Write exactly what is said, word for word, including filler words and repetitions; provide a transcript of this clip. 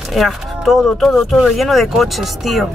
Mira, todo, todo, todo lleno de coches, tío.